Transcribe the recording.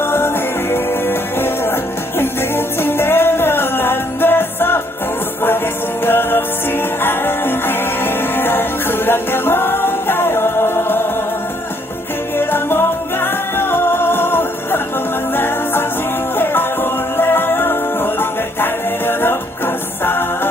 오늘은 힘든 티 내면 안 돼서 웃고 계신 건 혹시 아닌지. 쿨한 게 뭔가요? 그게 다 뭔가요? 한 번만 나를 솔직해볼래요? 모든 걸 다 내려놓고서.